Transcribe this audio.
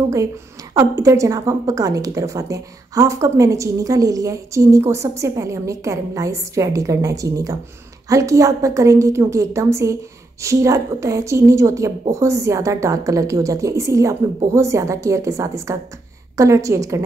हो गए। अब इधर जनाब हम पकाने की तरफ आते हैं। हाफ कप मैंने चीनी का ले लिया है। चीनी को सबसे पहले हमने कैरमलाइज रेडी करना है। चीनी का हल्की आग पर करेंगे क्योंकि एकदम से शीरा होता है, चीनी जो होती है बहुत ज़्यादा डार्क कलर की हो जाती है, इसीलिए आपने बहुत ज़्यादा केयर के साथ इसका कलर चेंज करना है।